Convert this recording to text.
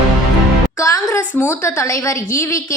காங்கிரஸ் மூத்த தலைவர் EVK.